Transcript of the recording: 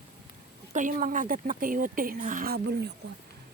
Huwag kayong mangagat na kiwot kayo, nahahabol niyo ko.